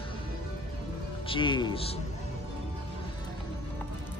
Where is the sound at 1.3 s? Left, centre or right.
Centre.